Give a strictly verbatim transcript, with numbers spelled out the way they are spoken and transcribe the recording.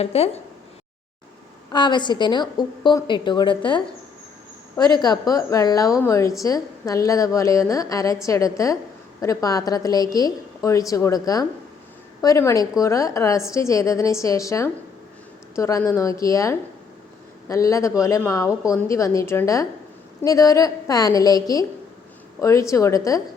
ചേർത്ത് ആവശ്യത്തിന് ഉപ്പും ഇട്ട് കൊടുത്ത് ഒരു കപ്പ് വെള്ളവും ഒഴിച്ച് നല്ലതുപോലെ ഒന്ന് അരച്ചെടുത്ത് ഒരു പാത്രത്തിലേക്ക് ഒഴിച്ചു കൊടുക്കാം. ഒരു മണിക്കൂർ റെസ്റ്റ് ചെയ്തതിന് ശേഷം തുറന്ന് നോക്കിയാൽ നല്ലതുപോലെ മാവ് പൊന്തി വന്നിട്ടുണ്ട്. ഇനി ഇതൊരു പാനിലേക്ക് ഒഴിച്ചു കൊടുത്ത്.